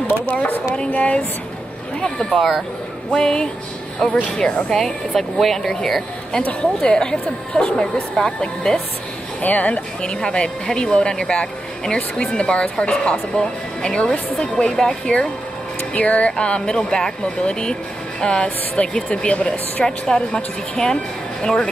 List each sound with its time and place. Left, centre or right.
0.3 s speech: left
2.2 s speech: centre
3.1 s speech: centre
6.3 s speech: centre
9.4 s speech: left
10.0 s speech: centre